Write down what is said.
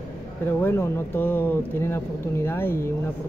Pero bueno, no todos tienen la oportunidad y una oportunidad.